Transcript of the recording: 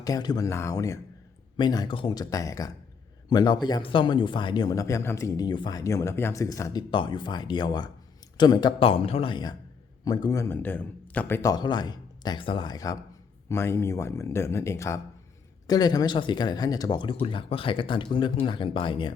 แก้วที่มันร้าวเนี่ย ไม่นานก็คงจะแตกอะ เหมือนเราพยายามซ่อมมันอยู่ฝ่ายเดียวเหมือนเราพยายามทำสิ่งดีอยู่ฝ่ายเดียวเหมือนเราพยายามสื่อสารติดต่ออยู่ฝ่ายเดียวอะจนเหมือนกับต่อมันเท่าไหร่อะ มันก็ไม่เหมือนเดิม กลับไปต่อเท่าไหร่ แตกสลายครับ ไม่มีวันเหมือนเดิมนั่นเองครับ ก็เลยทำให้ชาวสีกันหลายท่านอยากจะบอกคนที่คุณรักว่าใครก็ตามที่เพิ่งเลิกเพิ่งลากันไปเนี่ย